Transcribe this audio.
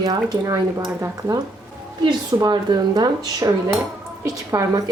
Yağ gene aynı bardakla. Bir su bardağından şöyle iki parmak.